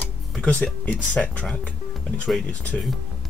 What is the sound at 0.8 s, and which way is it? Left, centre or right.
Speech, left.